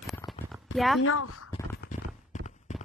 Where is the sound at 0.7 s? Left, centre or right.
Centre.